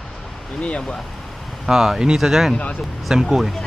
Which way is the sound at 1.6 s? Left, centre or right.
Centre.